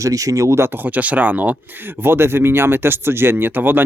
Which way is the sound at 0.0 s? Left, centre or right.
Right.